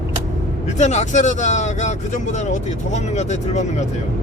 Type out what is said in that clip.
일단은 악셀에다가 그 전보다는 어떻게 더 밟는 것 같아요? 덜 밟는 것 같아요?